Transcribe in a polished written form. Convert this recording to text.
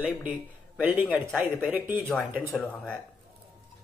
இப்படி வெல்டிங் அடித்தா இது பேர் டி ஜாயிண்ட்டுன்னு சொல்லுவாங்க.